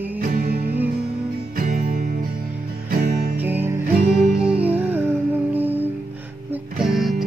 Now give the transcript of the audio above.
Kailan kaya muling.